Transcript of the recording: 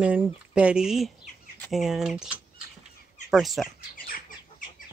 Betty and Bertha.